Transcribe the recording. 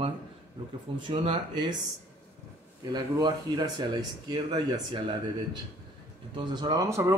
Lo que funciona es que la grúa gira hacia la izquierda y hacia la derecha. Entonces ahora vamos a ver.